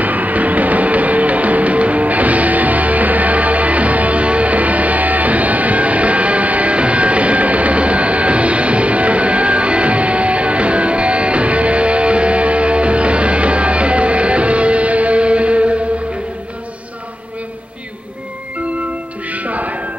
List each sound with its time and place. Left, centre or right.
0.0 s music: right
19.3 s music: right